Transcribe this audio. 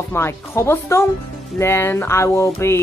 My cobblestone, then I will be